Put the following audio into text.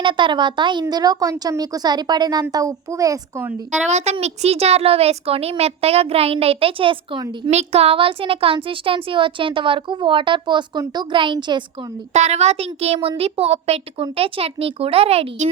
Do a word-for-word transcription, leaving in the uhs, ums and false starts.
తర్వాత ఇందులో కొంచెం మీకు సరిపడినంత ఉప్పు వేసుకోండి. తర్వాత మిక్సీ జార్లో వేసుకొని మెత్తగా గ్రైండ్ అయితే చేసుకోండి. మీకు కావాల్సిన కన్సిస్టెన్సీ వచ్చేంత వరకు వాటర్ పోసుకుంటూ గ్రైండ్ చేసుకోండి. తర్వాత ఇంకేముంది, పోపు పెట్టుకుంటే చట్నీ కూడా రెడీ.